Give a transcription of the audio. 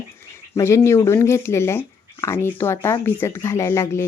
म्हणजे निवडून घेतलेला आहे आणि तो आता भिजत घालायला लागले.